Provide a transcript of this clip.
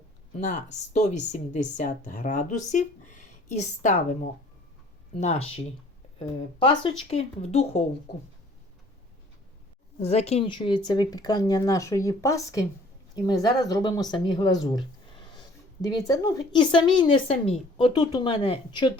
На 180 градусів і ставимо наші пасочки в духовку. Закінчується випікання нашої паски, і ми зараз зробимо самі глазур. Дивіться, ну і самі, і не самі. Отут у мене 4.